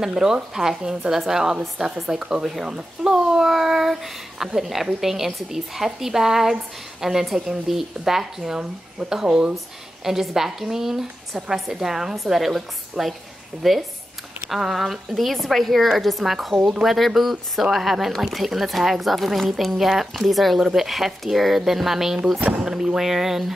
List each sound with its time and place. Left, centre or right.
0.0 s speech: centre
10.0 s speech: centre